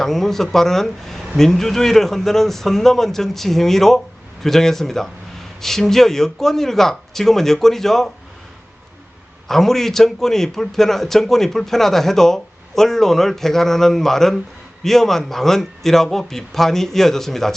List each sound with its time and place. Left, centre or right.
0.0 s a man's voice: centre
9.5 s a man's voice: centre